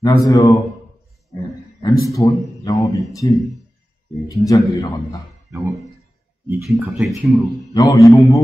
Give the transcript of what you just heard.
안녕하세요. 네, 엠스톤 영업 2팀 김지한들이라고 합니다. 영업 2팀 갑자기 팀으로. 영업 2본부.